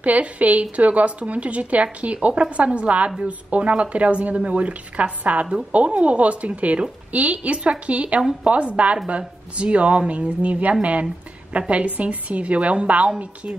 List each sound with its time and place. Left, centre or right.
0.0 s speech: right